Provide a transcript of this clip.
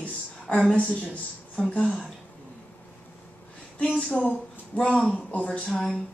Are messages from God. Things go wrong over time.